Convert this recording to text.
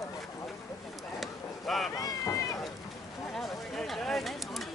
Time.